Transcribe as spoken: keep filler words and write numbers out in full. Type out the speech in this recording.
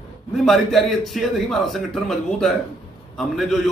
नहीं, हमारी तैयारी अच्छी है। देखिए, हमारा संगठन मजबूत है। हमने जो।